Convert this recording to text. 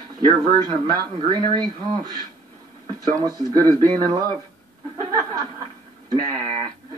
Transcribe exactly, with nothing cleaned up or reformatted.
Your version of mountain greenery? Oh, it's almost as good as being in love. Nah.